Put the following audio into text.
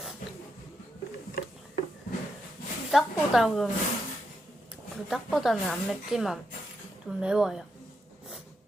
불닭보다는 안 맵지만 좀 매워요.